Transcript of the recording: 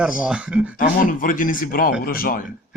Там он вроді не зібрав урожай.